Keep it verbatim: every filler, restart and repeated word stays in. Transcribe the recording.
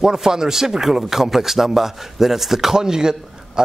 Want to find the reciprocal of a complex number, then it's the conjugate.